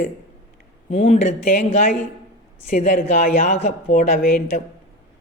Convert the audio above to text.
3 தேங்காய் சிதர்காயாக போட வேண்டும்.